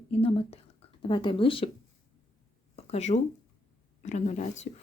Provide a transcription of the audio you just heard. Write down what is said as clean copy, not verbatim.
І на метелик. Давайте я ближче покажу грануляцію.